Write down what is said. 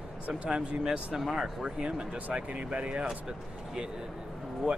Sometimes you miss the mark. We're human, just like anybody else. But what